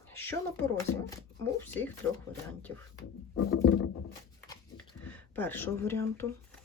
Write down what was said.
Що на порозі у всіх трьох варіантів? Першого варіанту.